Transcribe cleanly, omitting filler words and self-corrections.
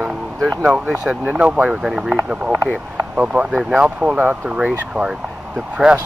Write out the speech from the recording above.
There's no, they said nobody with any reasonable, okay, well, but they've now pulled out the race card. The press.